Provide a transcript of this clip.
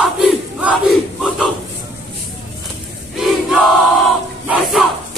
Abdi mengabdi untuk Indonesia.